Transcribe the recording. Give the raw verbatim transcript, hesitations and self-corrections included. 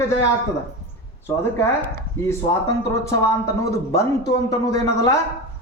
ಜಯ ಆಗ್ತದ. ಸೊ ಅದಕ್ಕೆ ಈ ಸ್ವಾತಂತ್ರ್ಯೋತ್ಸವ ಅಂತ ಅನ್ನೋದು ಬಂತು ಅಂತ ಅನ್ನೋದು ಏನದಲ್ಲ.